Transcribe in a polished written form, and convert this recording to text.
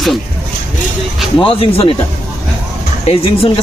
মহাজিংসন এটা। এই জিংসন।